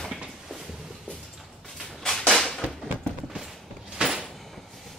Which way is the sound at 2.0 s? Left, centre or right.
Centre.